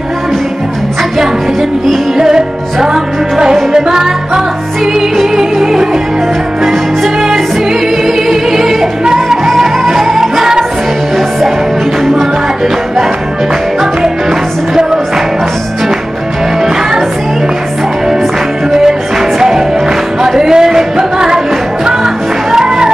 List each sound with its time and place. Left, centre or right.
2.1 s music: centre
5.3 s music: centre
8.3 s music: centre
9.6 s music: centre
20.3 s a sound: right
21.8 s music: centre